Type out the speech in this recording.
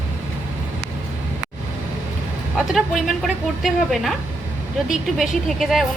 অতটা পরিমাণ করে করতে হবে না, যদি একটু বেশি থেকে যায়।